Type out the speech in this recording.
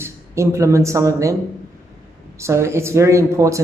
implement some of them. So it's very important.